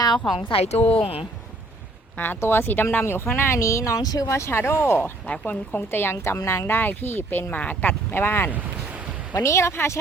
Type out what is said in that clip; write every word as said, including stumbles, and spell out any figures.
าวของสายจูง หมาตัวสีดำๆอยู่ข้างหน้านี้น้องชื่อว่าชาโดหลายคนคงจะยังจำนางได้ที่เป็นหมากัดแม่บ้าน วันนี้เราพา